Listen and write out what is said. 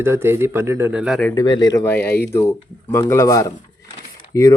5వ తేదీ 12వ నెల 2025 మంగళవారం. ఈ.